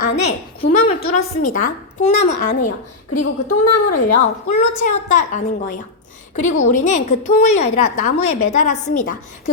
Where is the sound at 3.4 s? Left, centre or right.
Left.